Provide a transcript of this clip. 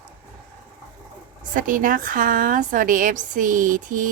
สวัสดีนะคะ สวัสดี FC ที่